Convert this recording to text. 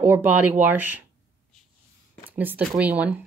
Or body wash. It's the green one.